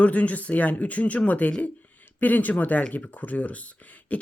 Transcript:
Dördüncüsü yani üçüncü modeli birinci model gibi kuruyoruz.